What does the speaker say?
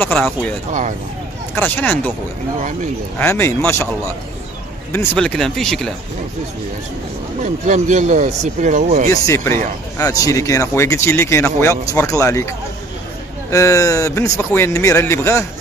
قرعه أخويا هذا؟ قرعه شحال عنده أخويا؟ عنده عامين دابا. عامين ما شاء الله. بالنسبة للكلام فيه شي كلام؟ فيه شوية. المهم الكلام ديال السيبري هو ديال السيبريا. هذا الشيء اللي كاين أخويا، قلتي اللي كاين أخويا، تبارك الله عليك. بالنسبة خويا النميره اللي بغاة.